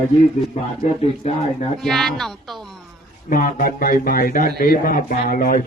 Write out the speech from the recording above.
20 บาทก็ติดได้นะจ๊ะ งานหนองตุ่ม มากันใหม่ๆด้านนี้ผ้าป่าลอย